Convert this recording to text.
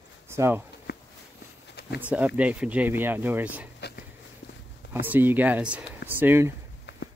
So that's the update for JB Outdoors. I'll see you guys soon.